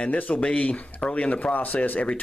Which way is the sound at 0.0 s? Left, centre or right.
Left.